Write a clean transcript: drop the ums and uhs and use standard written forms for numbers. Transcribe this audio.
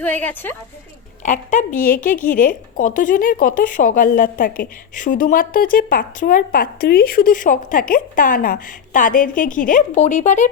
হয়ে গেছে। একটা বিয়েকে ঘিরে কতজনের কত শখ আহ্লাদ থাকে। শুধুমাত্র যে পাত্র আর পাত্রীই শুধু শখ থাকে তা না, তাদেরকে ঘিরে পরিবারের।